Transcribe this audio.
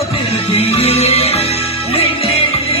ဖြစ်မခင်နေနေ။